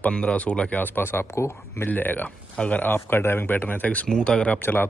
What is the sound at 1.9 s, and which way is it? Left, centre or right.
Speech, left.